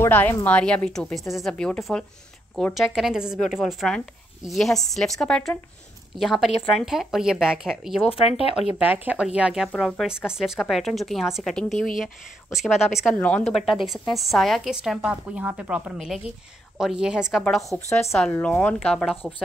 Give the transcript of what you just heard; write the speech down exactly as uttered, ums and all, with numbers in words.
आ रहे हैं Maria B two piece. This is a beautiful coat check करें, this is beautiful front. ये है स्लीव्स का पैटर्न, यहाँ पर ये फ्रंट है और ये बैक है, ये वो फ्रंट है और ये बैक है और ये आ गया प्रॉपर इसका स्लीव्स का पैटर्न जो कि यहाँ से कटिंग दी हुई है। उसके बाद आप इसका लॉन दुपट्टा देख सकते हैं, साया की स्टैम्प आपको यहाँ पे प्रॉपर मिलेगी। और ये है इसका बड़ा खूबसूरत सा लॉन का बड़ा खूबसूरत।